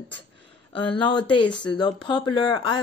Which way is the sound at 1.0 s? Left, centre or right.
Centre.